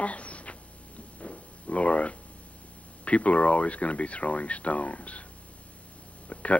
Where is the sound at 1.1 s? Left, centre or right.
Left.